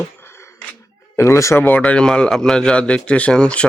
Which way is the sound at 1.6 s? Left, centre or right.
Centre.